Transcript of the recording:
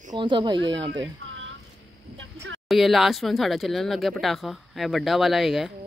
कौन सा भाई है यहाँ पे? ये लास्ट वन साड़ा चलने लग गया पटाखा, ये बड्डा वाला है।